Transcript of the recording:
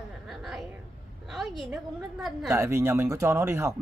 Nó nói gì nó cũng nín thinh à. Tại vì nhà mình có cho nó đi học.